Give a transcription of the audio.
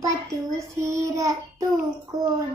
Patu sira tukun.